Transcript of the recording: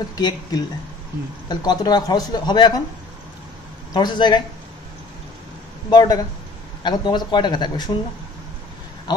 Cake কিনলে, তাহলে কত টাকা খরচ হবে এখন? খরচের জায়গায় 12 টাকা। এখন তোমার কাছে কয় টাকা থাকবে? শূন্য।